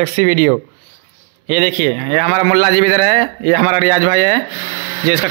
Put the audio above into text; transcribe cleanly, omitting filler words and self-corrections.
Sexy video. ये देखिए, ये हमारा मुल्ला जी भी इधर है, ये हमारा रियाज भाई है जो इसका।